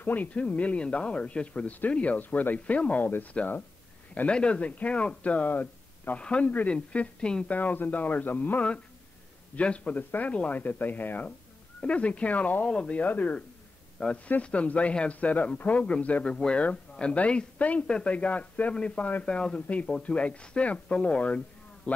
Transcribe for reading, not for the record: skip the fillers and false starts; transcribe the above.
$22 million just for the studios where they film all this stuff. And that doesn't count $115,000 a month just for the satellite that they have. It doesn't count all of the other systems they have set up and programs everywhere. And they think that they got 75,000 people to accept the Lord.